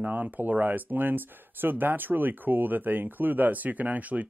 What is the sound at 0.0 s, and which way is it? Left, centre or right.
Speech, right.